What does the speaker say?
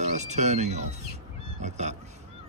Just turning off like that.